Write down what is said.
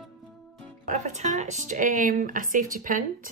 I've attached a safety pin to